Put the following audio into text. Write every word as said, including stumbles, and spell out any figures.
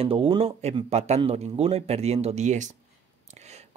uno, empatando ninguno y perdiendo diez.